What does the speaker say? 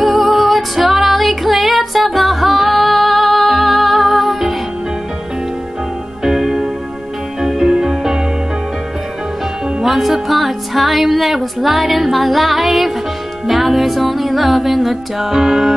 Total eclipse of the heart. Once upon a time there was light in my life. Now there's only love in the dark.